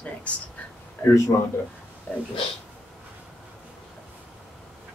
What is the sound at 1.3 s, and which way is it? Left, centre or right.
Speech, left.